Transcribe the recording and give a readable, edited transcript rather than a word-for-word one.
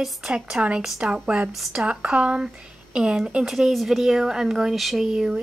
It's tectonics.webs.com, and in today's video I'm going to show you